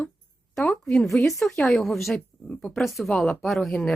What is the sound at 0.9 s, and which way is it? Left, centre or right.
Speech, centre.